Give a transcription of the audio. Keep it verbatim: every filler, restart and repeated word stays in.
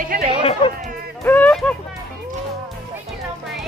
ได้ยินเราไหม